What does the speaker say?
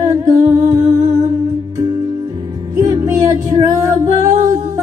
Gone. Give me a troubled